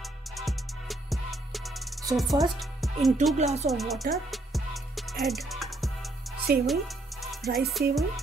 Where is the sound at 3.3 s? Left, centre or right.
Centre.